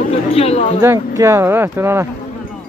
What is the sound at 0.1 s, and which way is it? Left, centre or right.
Speech, left.